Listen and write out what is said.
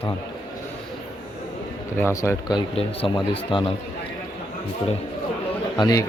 स्थान. तर या साईड का इकडे समाधीस्थान आहे इकडे आणि.